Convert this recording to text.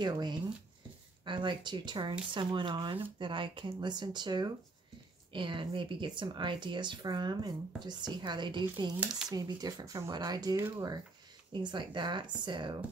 Videoing, I like to turn someone on that I can listen to and maybe get some ideas from and just see how they do things, maybe different from what I do or things like that. So